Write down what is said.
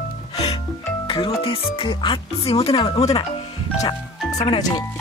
グロテスク、熱い、持てない持てない。じゃあ冷めないうちに。